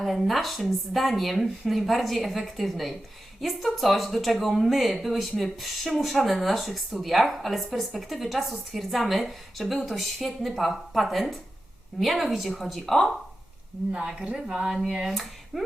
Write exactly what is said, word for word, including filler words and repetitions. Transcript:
Ale naszym zdaniem najbardziej efektywnej. Jest to coś, do czego my byłyśmy przymuszane na naszych studiach, ale z perspektywy czasu stwierdzamy, że był to świetny pa- patent. Mianowicie chodzi o Nagrywanie.